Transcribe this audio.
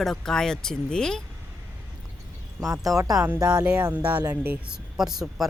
ఇక్కడ ఒక కాయ వచ్చింది. మా తోట అందాలే అందాలండి. Super super.